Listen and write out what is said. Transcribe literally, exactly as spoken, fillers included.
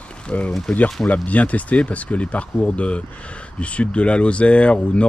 Euh, on peut dire qu'on l'a bien testé parce que les parcours de, du sud de la Lozère au nord